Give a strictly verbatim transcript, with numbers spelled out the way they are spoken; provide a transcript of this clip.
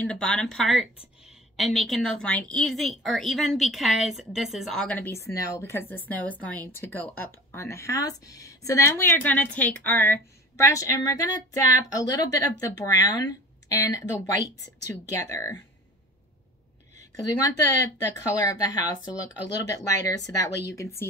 The bottom part and making those lines easy or even, because this is all gonna be snow, because the snow is going to go up on the house. So then we are gonna take our brush and we're gonna dab a little bit of the brown and the white together, because we want the, the color of the house to look a little bit lighter so that way you can see.